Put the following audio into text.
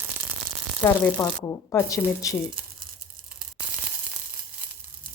కరివేపాకు, పచ్చిమిర్చి.